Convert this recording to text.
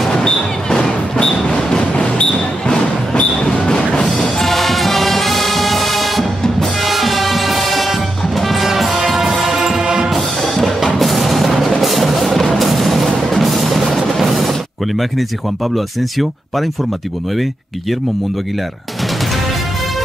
Con imágenes de Juan Pablo Asensio, para Informativo 9, Guillermo Mundo Aguilar.